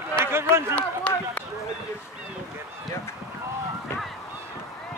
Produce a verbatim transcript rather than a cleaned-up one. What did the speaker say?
Hey, good run, Zeke. Yep.